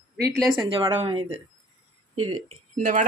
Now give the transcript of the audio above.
வீட்டிலே செஞ்ச வடகம் இது. இந்த வடை.